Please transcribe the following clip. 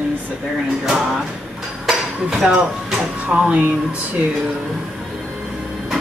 That they're going to draw. We felt a calling to.